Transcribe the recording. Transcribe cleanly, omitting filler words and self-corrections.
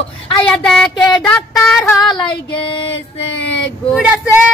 আয়া দেখে ডাক্তার হলাই গেছে গো।